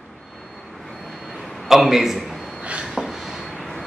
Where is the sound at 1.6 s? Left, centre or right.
Centre.